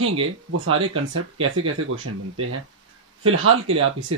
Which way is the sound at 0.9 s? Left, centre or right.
Right.